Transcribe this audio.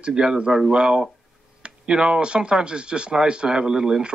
Together very well. Sometimes it's just nice to have a little intro.